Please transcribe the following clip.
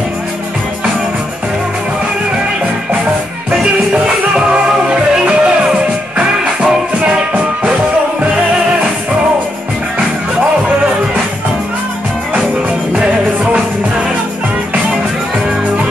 Man is home tonight.